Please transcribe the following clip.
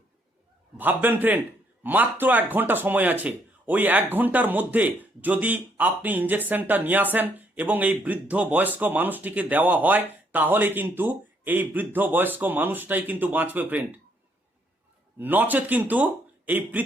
ভাববেন ফ্রেন্ড, মাত্র 1 ঘন্টা সময় আছে। ওই 1 ঘন্টার মধ্যে যদি আপনি ইঞ্জেকশনটা নিয়ে আসেন এবং এই বৃদ্ধ বয়স্ক মানুষটিকে দেওয়া হয়, তাহলে কিন্তু এই বৃদ্ধ বয়স্ক মানুষটাই কিন্তু বাঁচবে ফ্রেন্ড। নচেত কিন্তু এই।